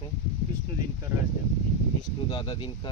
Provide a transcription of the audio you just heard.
Vishnu Dinkar Rajdev. Vishnu Dada Dinkar.